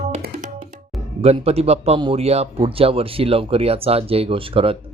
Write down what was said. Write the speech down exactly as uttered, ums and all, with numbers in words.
गणपती बाप्पा मोरया, पुढच्या वर्षी लवकर याचा जयघोष करत.